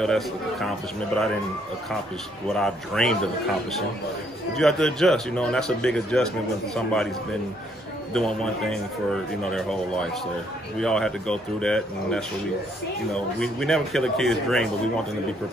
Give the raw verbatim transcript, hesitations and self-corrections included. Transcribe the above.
That's an accomplishment, but I didn't accomplish what I dreamed of accomplishing. But you have to adjust, you know, and that's a big adjustment when somebody's been doing one thing for, you know, their whole life. So we all had to go through that, and that's what we, you know, we, we never kill a kid's dream, but we want them to be prepared.